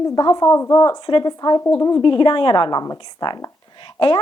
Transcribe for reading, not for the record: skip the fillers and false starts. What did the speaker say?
Daha fazla sürede sahip olduğumuz bilgiden yararlanmak isterler. Eğer